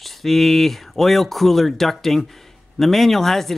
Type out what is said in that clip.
The oil cooler ducting. The manual has it.